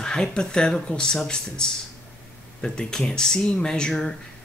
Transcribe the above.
Hypothetical substance that they can't see, measure,